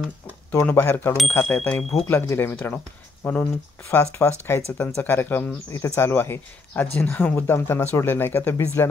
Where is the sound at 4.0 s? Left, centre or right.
Left.